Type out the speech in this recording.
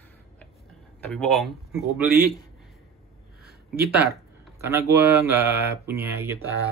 Tapi bohong, gue beli gitar karena gue nggak punya gitar.